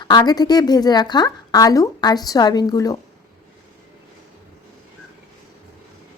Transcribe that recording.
আগে থেকে ভেজে রাখা আলু আর সয়াবিনগুলো।